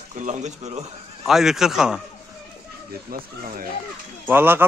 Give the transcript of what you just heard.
Kırlangıç böyle o. Aynı kırkana. Yetmez kırlana ya. Vallahi.